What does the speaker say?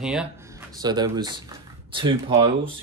Here, so there was two piles.